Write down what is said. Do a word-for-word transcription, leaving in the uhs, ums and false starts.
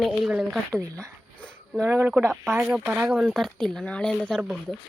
ಇಲಿಗಳನ್ನು ಕಟ್ಟುವುದಿಲ್ಲ. ನೊಣಗಳು ಕೂಡ ಪರಾಗ ಪರಾಗವನ್ನು ತರ್ತಿಲ್ಲ, ನಾಳೆಯಿಂದ ತರಬಹುದು.